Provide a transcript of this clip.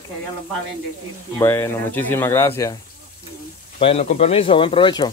Que Dios los va a bendecir siempre. Bueno, muchísimas gracias. Bueno, con permiso, buen provecho.